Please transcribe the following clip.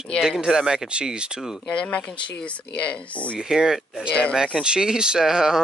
Yes. Dig into that mac and cheese too. Yeah, that mac and cheese, yes. Ooh, you hear it? That's that mac and cheese sound.